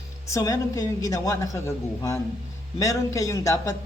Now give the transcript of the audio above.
So meron kayong ginawa na kagaguhan. Meron kayong dapat